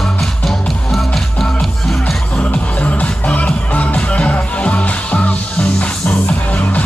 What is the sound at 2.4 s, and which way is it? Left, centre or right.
Music, left.